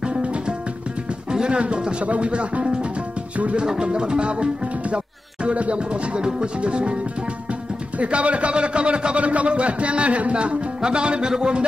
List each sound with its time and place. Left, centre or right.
0.1 s music: right
1.3 s music: right
1.6 s a man's voice: right
2.0 s music: right
3.8 s a man's voice: right
4.9 s music: right
6.2 s a man's voice: right
8.0 s a man's voice: right
9.2 s music: right
10.3 s a man's voice: right
11.3 s music: right